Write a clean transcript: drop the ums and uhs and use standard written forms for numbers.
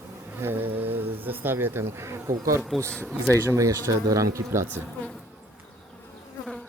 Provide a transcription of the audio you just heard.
Zestawię ten półkorpus i zajrzymy jeszcze do ramki pracy.